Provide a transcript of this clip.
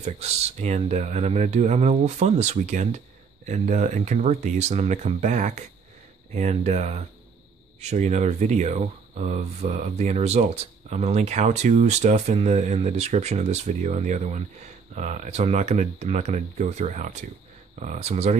And I'm gonna a little fun this weekend and convert these, and I'm gonna come back and show you another video of the end result. I'm gonna link how-to stuff in the description of this video and the other one. So I'm not gonna go through how to. Someone's already.